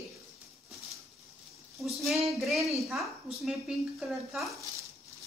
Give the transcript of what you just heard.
उसमें ग्रे नहीं था, उसमें पिंक कलर था।